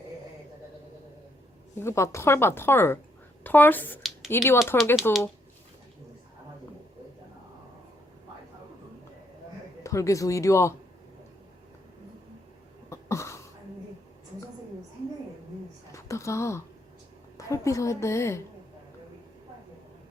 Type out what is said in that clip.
이거 봐, 털 봐, 털. 털스. 이리 와, 털개수. 털개수 이리 와. 북다가 털 빗어야 돼.